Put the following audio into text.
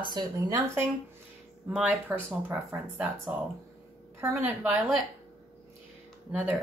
Absolutely nothing. My personal preference, that's all. Permanent Violet, another